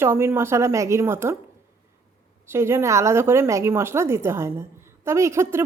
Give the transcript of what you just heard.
Chowmein মশলা ম্যাগির মতন, সেই জন্য আলাদা করে ম্যাগি মশলা দিতে হয় না। তবে এক্ষেত্রে।